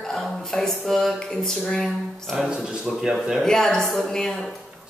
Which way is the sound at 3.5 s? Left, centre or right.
Centre.